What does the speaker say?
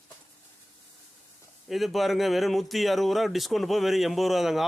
இது பாருங்க, வெறும் 160 ரூபா, டிஸ்கவுண்ட் போய் வெறும் 80 ரூபா தாங்க.